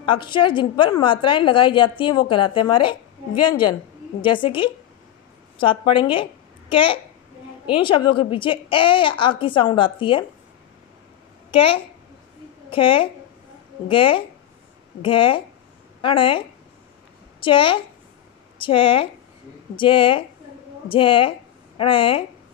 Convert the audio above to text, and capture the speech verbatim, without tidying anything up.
अक्षर जिन पर मात्राएं लगाई जाती हैं वो कहलाते हैं हमारे व्यंजन। जैसे कि साथ पढ़ेंगे के, इन शब्दों के पीछे ए या आ की साउंड आती है। के, ख, ग, घ, ण, च, छ, ज, झ, ण।